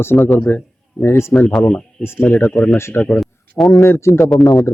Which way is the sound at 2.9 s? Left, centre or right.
Centre.